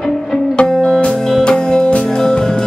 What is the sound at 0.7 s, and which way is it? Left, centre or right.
Music, centre.